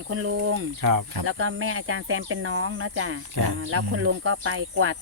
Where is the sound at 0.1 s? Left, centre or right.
Right.